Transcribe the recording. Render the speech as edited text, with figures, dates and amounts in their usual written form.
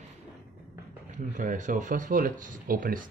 Okay, so first of all, let's just open this